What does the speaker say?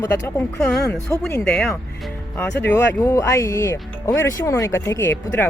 보다 조금 큰 소분인데요. 저도 요 아이 의외로 심어 놓으니까 되게 예쁘더라고요.